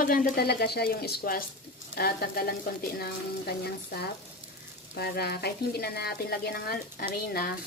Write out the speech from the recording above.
Maganda talaga siya yung squash. Tanggalan konti ng kanyang sap para kahit hindi na natin lagyan ng harina.